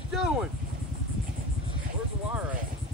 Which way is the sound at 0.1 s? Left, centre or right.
Centre.